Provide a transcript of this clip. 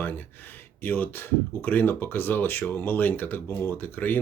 І от Україна показала, що маленька, так би мовити, країна.